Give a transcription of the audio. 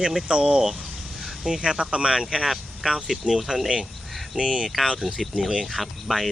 ยังไม่โต นี่แค่ประมาณแค่ 90 นิ้วเท่านั้นเอง นี่9ถึง10 นิ้วเองครับ ใบ